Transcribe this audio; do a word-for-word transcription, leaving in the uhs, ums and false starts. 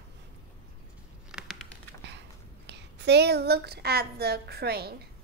They looked at the crane.